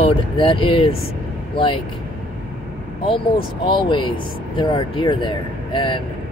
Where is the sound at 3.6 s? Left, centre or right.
Centre.